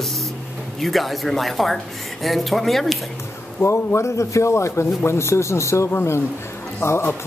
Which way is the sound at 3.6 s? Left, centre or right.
Left.